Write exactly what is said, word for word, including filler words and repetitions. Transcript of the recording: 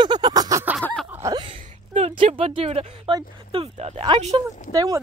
No, but dude, like the actually they.